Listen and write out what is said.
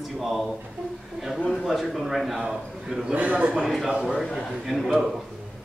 You all, everyone pull out your phone right now, go to womenonthetwenties.org and vote.